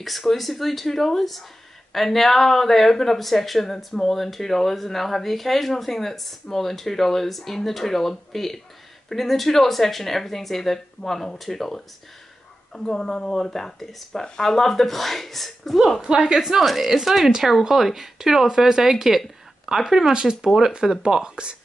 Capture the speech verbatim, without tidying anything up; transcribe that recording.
Exclusively two dollars. And now they opened up a section that's more than two dollars, and they'll have the occasional thing that's more than two dollars in the two dollar bit. But in the two dollar section, everything's either one or two dollars. I'm going on a lot about this, but I love the place. Look, like it's not, it's not even terrible quality. two dollar first aid kit. I pretty much just bought it for the box.